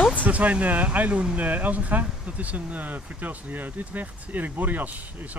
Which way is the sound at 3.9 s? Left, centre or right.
Right.